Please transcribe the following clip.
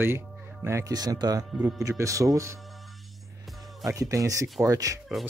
Aí, né? Aqui senta grupo de pessoas. Aqui tem esse corte para